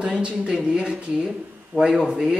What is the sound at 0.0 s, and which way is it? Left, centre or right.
Speech, centre.